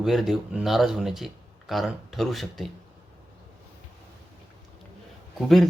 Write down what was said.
कुबेरदेव नाराज होण्याचे कारण ठरू शकते. कुबेर.